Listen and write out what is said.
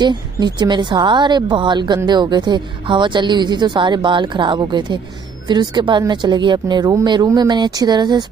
नीचे मेरे सारे बाल गंदे हो गए थे, हवा चली हुई थी तो सारे बाल खराब हो गए थे। फिर उसके बाद मैं चले गई अपने रूम में। रूम में मैंने अच्छी तरह से।